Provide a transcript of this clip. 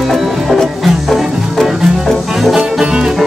(no speech)